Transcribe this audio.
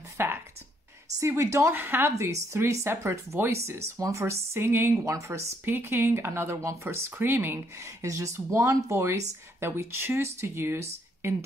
Fact. See, we don't have these three separate voices, one for singing, one for speaking, another one for screaming. It's just one voice that we choose to use in